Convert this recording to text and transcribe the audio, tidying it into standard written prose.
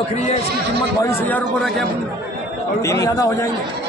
बकरी है, इसकी कीमत 22,000 रुपये रखे अपन, ज़्यादा हो जाएंगे।